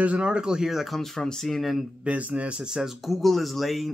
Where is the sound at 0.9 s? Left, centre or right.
Centre.